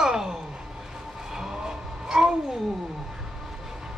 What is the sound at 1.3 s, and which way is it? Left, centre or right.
Vehicle, centre.